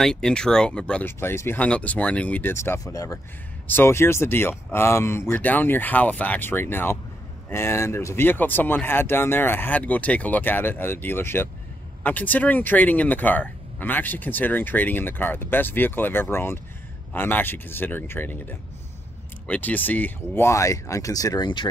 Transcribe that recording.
Night intro at my brother's place. We hung out this morning, we did stuff, whatever. So here's the deal. We're down near Halifax right now, and there's a vehicle that someone had down there. I had to go take a look at it at a dealership. I'm considering trading in the car. I'm actually considering trading in the car. The best vehicle I've ever owned. I'm actually considering trading it in. Wait till you see why I'm considering trading.